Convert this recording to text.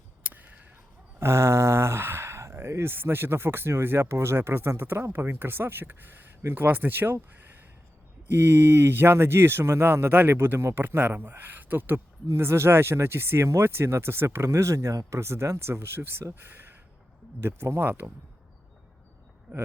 І, значить, на Fox News: "Я поважаю президента Трампа, він красавчик, він класний чел. І я надію, що ми надалі будемо партнерами". Тобто, незважаючи на ті всі емоції, на це все приниження, президент залишився дипломатом.